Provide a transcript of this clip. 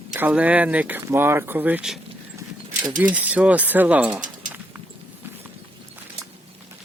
Каленик Маркович, що він з цього села.